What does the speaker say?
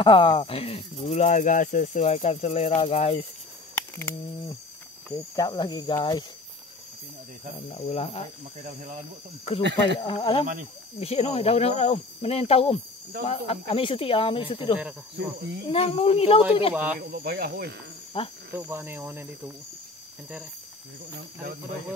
Gula guys, sesuaikan selera guys. Kecap lagi guys. Anak ulang. Makai daun helalan bu. Kerupai alam. Bisi anu daun daun om. Mana yang tahu om? Ambil suti, ambil suti tu. Nang nul ngilau tu nya. Baik ah oi. Hah? Tu ba ni one di tu. Enter.